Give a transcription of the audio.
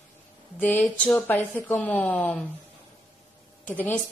De hecho, parece como que teníais